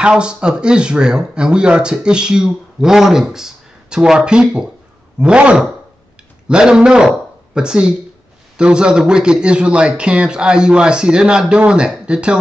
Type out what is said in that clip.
House of Israel, and we are to issue warnings to our people. Warn them. Let them know. But see, those other wicked Israelite camps, IUIC, they're not doing that. They're telling